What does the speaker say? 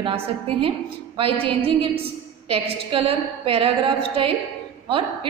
बना सकते हैं by changing its text colour, paragraph style और।